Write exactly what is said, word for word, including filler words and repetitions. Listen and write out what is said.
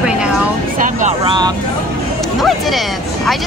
Right now. Sam got robbed. No, I didn't. I just.